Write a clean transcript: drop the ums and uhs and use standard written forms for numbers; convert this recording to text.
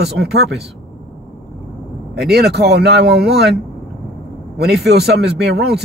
us on purpose. And then to call 911 when they feel something is being wrong to